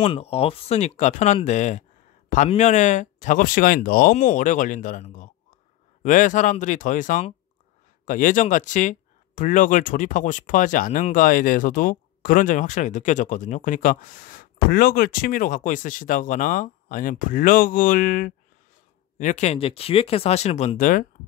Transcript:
없으니까 편한데 반면에 작업 시간이 너무 오래 걸린다라는 거. 왜 사람들이 더 이상 그러니까 예전같이 블럭을 조립하고 싶어 하지 않은가에 대해서도 그런 점이 확실하게 느껴졌거든요. 그러니까 블럭을 취미로 갖고 있으시다거나 아니면 블럭을 이렇게 이제 기획해서 하시는 분들.